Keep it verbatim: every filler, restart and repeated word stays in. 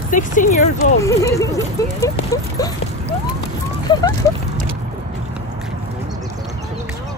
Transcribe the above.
sixteen years old.